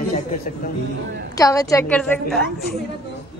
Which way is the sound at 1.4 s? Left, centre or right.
Centre.